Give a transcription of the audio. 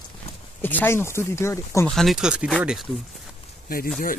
Ik zei nog, doe die deur dicht. Kom, we gaan nu terug die deur dicht doen. Nee, die deur.